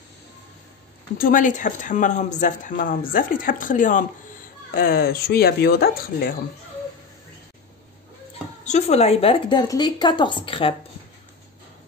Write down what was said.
نتوما اللي تحب تحمرهم بزاف تحمرهم بزاف، اللي تحب تخليهم شوية بيوضه تخليهم. شوفوا الله يبارك، دارت لي 14 كريب.